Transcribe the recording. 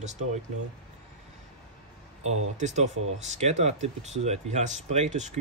Der står ikke noget. Og det står for scatter, det betyder, at vi har spredte skyer.